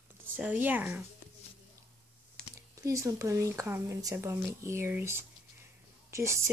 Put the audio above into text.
So yeah. Please don't put any comments about my ears. Just